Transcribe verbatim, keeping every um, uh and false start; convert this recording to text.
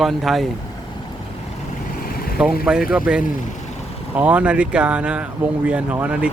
รไทย ตรงไปก็เป็น หอนาฬิกานะ วงเวียนหอนาฬิ